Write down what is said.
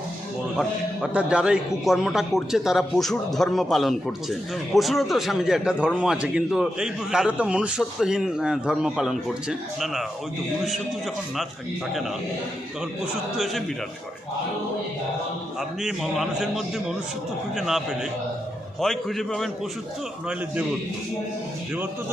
বড়। অর্থাৎ যারা এই কুকর্মটা করছে তারা পশুর ধর্ম পালন করছে। পশুরও তো স্বামীজি একটা ধর্ম আছে, কিন্তু তারা তো মনুষ্যত্বহীন ধর্ম পালন করছে। না না, ওই তো মনুষ্যত্ব যখন না থাকে না, তখন পশুত্ব এসে বিরাজ করে। আপনি মানুষের মধ্যে মনুষ্যত্ব খুঁজে না পেলে হয় খুঁজে পাবেন পশুত্ব, নইলে দেবত্ব। দেবত্ব তো।